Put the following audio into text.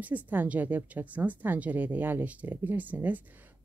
Siz tencerede yapacaksınız, tencereye de yerleştirebilirsiniz.